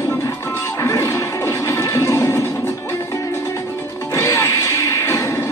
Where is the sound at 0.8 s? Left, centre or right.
Left.